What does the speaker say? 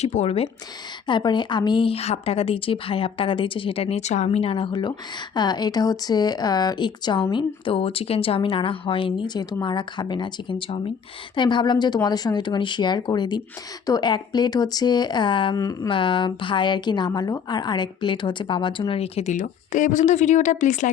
পড়বে। তারপরে আমি হাফ টাকা দিয়েছি, ভাই হাফ টাকা দিয়েছে, সেটা নিয়ে চাউমিন আনা হলো। এটা হচ্ছে এগ চাউমিন। তো চিকেন চাউমিন আনা হয়নি, যেহেতু মারা খাবে না চিকেন চাউমিন, তাই আমি ভাবলাম যে তোমাদের সঙ্গে একটুখানি শেয়ার করে দিই। তো এক প্লেট হচ্ছে ভাই আর কি নামালো, আর আরেক প্লেট হচ্ছে বাবার জন্য রেখে দিল। তো এই পর্যন্ত ভিডিওটা, প্লিজ লাইক।